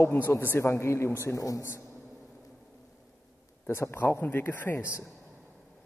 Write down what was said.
Und des Evangeliums in uns. Deshalb brauchen wir Gefäße.